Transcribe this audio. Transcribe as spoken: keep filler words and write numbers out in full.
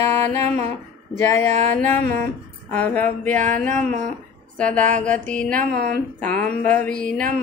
नमः, जया नमः, अभव्या नमः, सदागति नमः, शाम्भवी नमः।